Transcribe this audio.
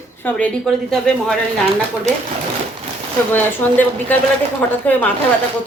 সব রেডি করে দিতে হবে, মহারানী রান্না করবে। তো সন্ধে বিকালবেলা থেকে হঠাৎ করে মাথা ব্যথা করছে।